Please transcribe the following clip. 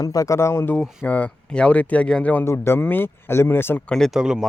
ನನ್ನ ಪ್ರಕಾರ ಒಂದು ಯಾವ ರೀತಿಯಾಗಿ ಅಂದರೆ ಒಂದು ಡಮ್ಮಿ ಎಲಿಮಿನೇಷನ್ ಖಂಡಿತವಾಗ್ಲೂ.